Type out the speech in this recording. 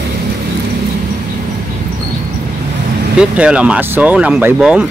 Tiếp theo là mã số 574.